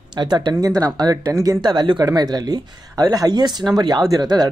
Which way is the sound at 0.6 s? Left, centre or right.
Right.